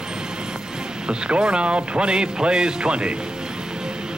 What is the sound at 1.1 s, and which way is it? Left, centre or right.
Speech, right.